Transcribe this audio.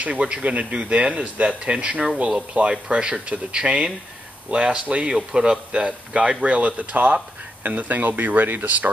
What you're going to do then is that tensioner will apply pressure to the chain. Lastly, you'll put up that guide rail at the top and the thing will be ready to start.